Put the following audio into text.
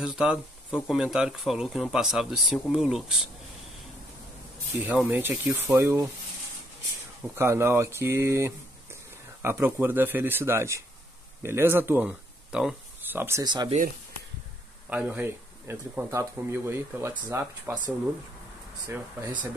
Resultado foi o comentário que falou que não passava dos 5.000 lux. E realmente aqui foi o canal aqui, A Procura da Felicidade. Beleza, turma? Então, só para vocês saberem. Aí, meu rei, entre em contato comigo aí pelo WhatsApp, te passei o número. Você vai receber.